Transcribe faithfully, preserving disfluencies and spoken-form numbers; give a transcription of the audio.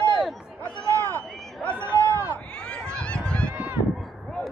Pásala! Pásala!